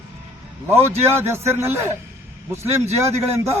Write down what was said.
Love ಜಿಹಾದ್ ಹೆಸರಿನಲ್ಲಿ Muslim ಜಿಹಾದಿಗಳಿಂದ.